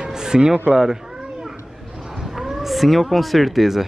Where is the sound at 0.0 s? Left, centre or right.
Right.